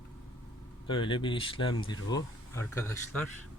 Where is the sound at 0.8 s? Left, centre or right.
Centre.